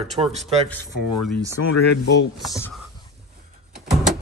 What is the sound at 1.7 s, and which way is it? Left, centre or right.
Speech, left.